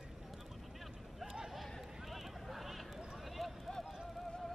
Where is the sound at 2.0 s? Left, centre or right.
Centre.